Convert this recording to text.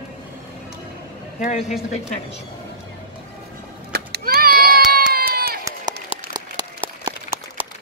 Here it is. Here's the big finish.